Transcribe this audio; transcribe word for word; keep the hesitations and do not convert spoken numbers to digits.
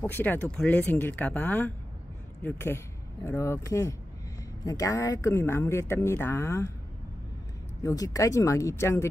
혹시라도 벌레 생길까봐 이렇게 이렇게 그냥 깔끔히 마무리했답니다. 여기까지 막 잎장들이.